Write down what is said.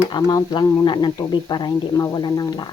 Amount lang muna ng tubig para hindi mawala ng lasa.